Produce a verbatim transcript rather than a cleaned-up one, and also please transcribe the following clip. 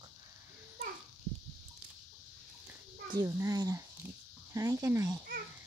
Chiều nay nè, hái cái này.